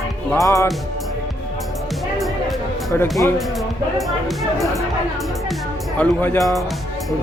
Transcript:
ভাত, এটা কি আলু ভাজা।